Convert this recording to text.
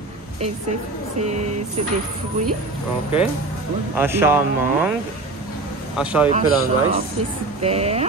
Et c'est des fruits. Ok. Achat mangue. Achat you put on rice. Frigidaire.